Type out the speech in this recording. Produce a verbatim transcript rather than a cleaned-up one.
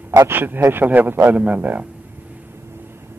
עד שתהא שלהבת עולה מאליה.